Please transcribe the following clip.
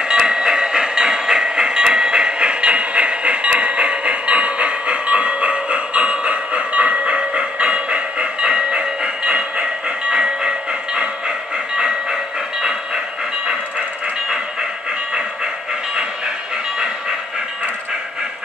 (no speech)